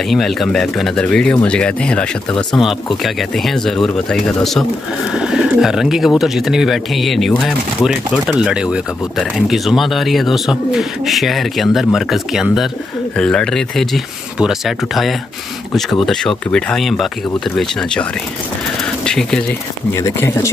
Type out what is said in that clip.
Welcome back to another video. मुझे कहते हैं राशिद तबस्सुम, आपको क्या कहते हैं ज़रूर बताइएगा दोस्तों। रंगी कबूतर जितने भी बैठे हैं ये न्यू हैं, पूरे टोटल लड़े हुए कबूतर हैं। इनकी ज़िम्मेदारी है दोस्तों, शहर के अंदर मरकज़ के अंदर लड़ रहे थे जी। पूरा सेट उठाया है, कुछ कबूतर शौक के बिठाए हैं, बाकी कबूतर बेचना चाह रहे हैं। ठीक है जी, ये देखें अच्छी।